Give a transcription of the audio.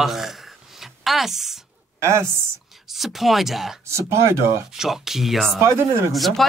S. S. Spider. Spider. Çok iyi ya. Spider ne demek hocam?